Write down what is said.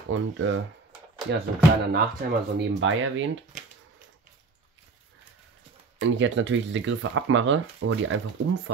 Und ja, so ein kleiner Nachteil mal so nebenbei erwähnt. Wenn ich jetzt natürlich diese Griffe abmache oder die einfach umfallen,